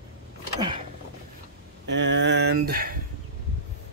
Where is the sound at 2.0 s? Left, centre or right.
Right.